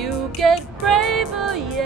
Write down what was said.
You get braver, yeah.